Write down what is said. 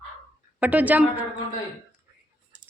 Pattu, jump.